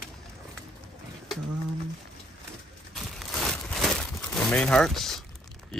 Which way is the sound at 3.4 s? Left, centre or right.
Centre.